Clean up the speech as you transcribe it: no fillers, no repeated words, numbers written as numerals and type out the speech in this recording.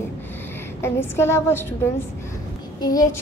And इसके अलावा students, ये।